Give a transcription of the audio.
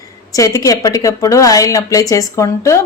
చేతికి ఎప్పటికప్పుడు ఆయిల్ని అప్లై చేసుకుంటూ.